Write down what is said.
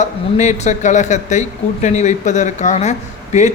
முன்னேற்றக் கழகத்தை கூட்டணி வைப்பதற்கான.